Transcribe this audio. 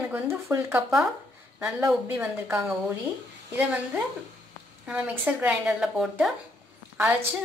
எனக்கு வந்து ஃபுல் கப்பாக நல்லா உப்பி வந்திருக்காங்க ஊறி. இதை வந்து நம்ம மிக்சர் கிரைண்டரில் போட்டு அரைச்சி.